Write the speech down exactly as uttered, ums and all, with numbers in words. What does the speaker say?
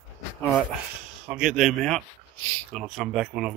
Alright, I'll get them out and I'll come back when I've